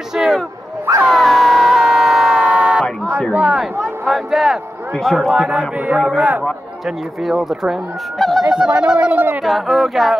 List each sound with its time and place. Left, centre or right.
0.1 s a sound: centre
2.4 s a sound: centre
3.8 s speech: centre
5.3 s speech: centre
7.2 s speech: centre
8.5 s speech: centre
9.4 s speech: centre